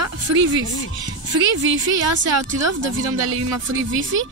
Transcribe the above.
Free Wi-Fi. Free Wi-Fi, јас сега отидов да видам дали има free Wi-Fi.